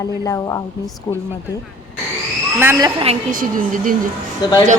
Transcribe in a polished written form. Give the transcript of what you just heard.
आलेला आहो आम्ही स्कूलमध्ये. मॅमला फ्रँकीशी देऊन दे, देऊन दे.